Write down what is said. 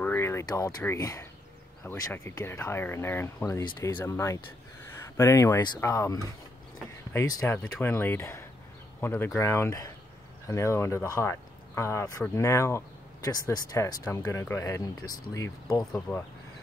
Really tall tree. I wish I could get it higher in there, and one of these days I might. But anyways, I used to have the twin lead, one to the ground and the other one to the hot. For now, just this test, I'm gonna go ahead and just leave both of